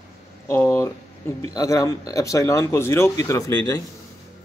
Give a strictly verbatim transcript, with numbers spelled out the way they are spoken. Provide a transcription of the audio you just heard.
और अगर हम एप्सिलॉन को ज़ीरो की तरफ ले जाएं।